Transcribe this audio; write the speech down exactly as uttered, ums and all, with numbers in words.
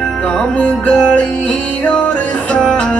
काम गली और।